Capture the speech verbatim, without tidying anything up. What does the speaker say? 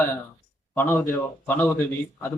பண உதவி பண உதவி அது.